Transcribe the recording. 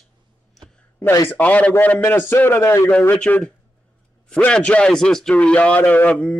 Nice auto going to Minnesota. There you go, Richard. Franchise history auto of